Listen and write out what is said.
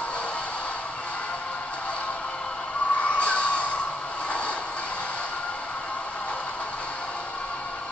(no speech)